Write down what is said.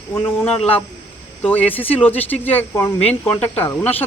ওনার লাভ। তো ACC logistic যে main contractor, ওনার সাথে।